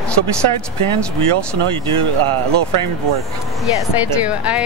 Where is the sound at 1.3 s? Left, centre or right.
Right.